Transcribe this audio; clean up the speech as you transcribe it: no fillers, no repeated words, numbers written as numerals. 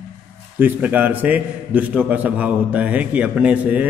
तो इस प्रकार से दुष्टों का स्वभाव होता है कि अपने से।